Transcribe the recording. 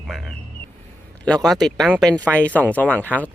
มา แล้วก็ติดตั้งเป็นไฟส่องสว่าง